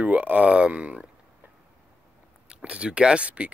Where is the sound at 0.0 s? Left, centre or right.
Right.